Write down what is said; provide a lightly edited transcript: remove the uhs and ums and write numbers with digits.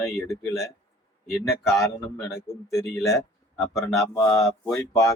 எடுக்கல. என்ன காரணம் எனக்கும் தெரியல. அப்புறம் நம்ம போய்.